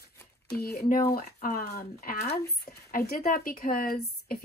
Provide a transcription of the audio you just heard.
The no ads. I did that because if